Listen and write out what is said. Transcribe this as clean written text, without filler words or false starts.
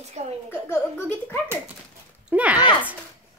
Go get the cracker. Nat.